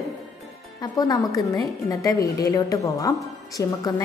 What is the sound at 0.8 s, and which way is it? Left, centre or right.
A woman's voice, centre.